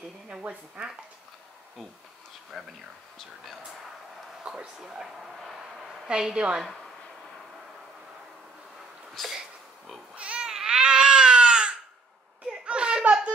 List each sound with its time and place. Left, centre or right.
0.8 s speech: right
2.5 s a woman's voice: centre
4.6 s a sound: centre
6.0 s a woman's voice: centre
6.6 s speech: centre
10.1 s a sound: right